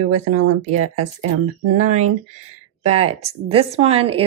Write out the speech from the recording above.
With an Olympia SM9, but this one